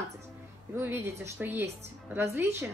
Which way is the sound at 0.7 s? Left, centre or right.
Centre.